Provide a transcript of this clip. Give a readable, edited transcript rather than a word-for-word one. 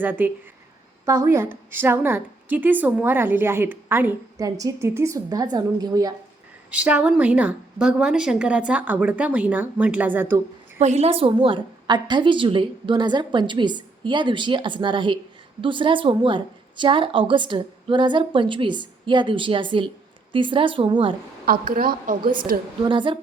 जाते. पाहुयात श्रावणात किती सोमवार आलेले आहेत आणि त्यांची तिथीसुद्धा जाणून घेऊया. श्रावण महिना भगवान शंकराचा आवडता महिना म्हटला जातो. पहिला सोमवार 28 जुलै 2025 या दिवशी असणार आहे. दुसरा सोमवार 4 ऑगस्ट 2025 या दिवशी असेल. तिसरा सोमवार 11 ऑगस्ट 2000.